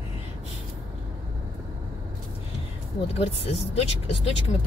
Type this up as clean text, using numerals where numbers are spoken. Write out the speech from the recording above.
Вот, говорит, с дочками.